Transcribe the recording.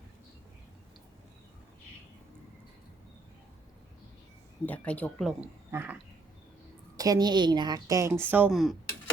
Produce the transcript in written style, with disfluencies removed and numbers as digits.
เดี๋ยวก็ยกลงนะคะ แค่นี้เองนะคะ แกงส้ม